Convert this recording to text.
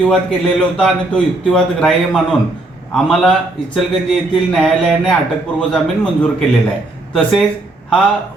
युक्तिवाद केलेला होता आणि तो युक्तिवाद ग्राह्य मानून आम्हाला इचलकरंजी येथील न्यायालयाने अटकपूर्व जामीन मंजूर केलेला आहे. तसेच हा